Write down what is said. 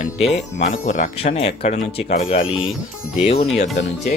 అంటే మనకు రక్షణ ఎక్కడి నుంచి కలగాలి? దేవుని యొద్ద నుంచే.